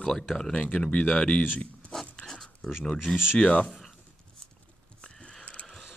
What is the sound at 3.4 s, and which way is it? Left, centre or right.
Speech, left.